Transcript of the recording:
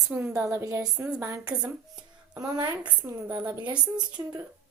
Kısmını da alabilirsiniz. Ben kızım. Ama men kısmını da alabilirsiniz. Çünkü